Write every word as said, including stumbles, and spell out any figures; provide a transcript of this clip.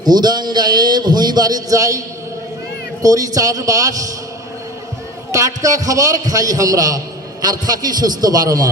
উদাং গায়ে ভুঁই বাড়িত যাই, করি চাষবাস, টাটকা খাবার খাই আমরা, আর থাকি সুস্থ বারো মাস।